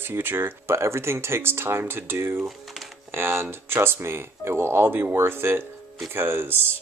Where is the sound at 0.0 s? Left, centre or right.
Right.